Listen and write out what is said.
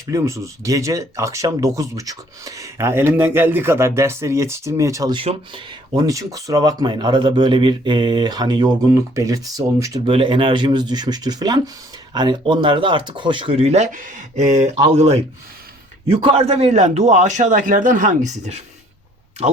Biliyor musunuz? Gece akşam 9.30. Yani elimden geldiği kadar dersleri yetiştirmeye çalışıyorum. Onun için kusura bakmayın. Arada böyle bir hani yorgunluk belirtisi olmuştur. Böyle enerjimiz düşmüştür filan. Hani onları da artık hoşgörüyle algılayın. Yukarıda verilen dua aşağıdakilerden hangisidir?